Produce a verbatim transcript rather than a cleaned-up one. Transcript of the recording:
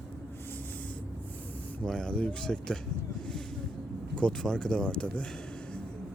Bayağı da yüksekte. Kot farkı da var tabi.